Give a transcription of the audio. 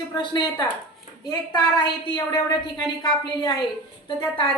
प्रश्न येतात. एक तार आहे, ती एवढ्या एवढ्या ठिकाणी कापलेली आहे, तर त्या तार.